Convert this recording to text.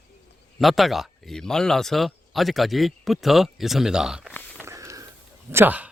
났다가 말라서 아직까지 붙어 있습니다. 자,